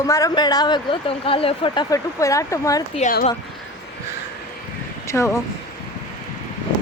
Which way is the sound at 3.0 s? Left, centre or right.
Left.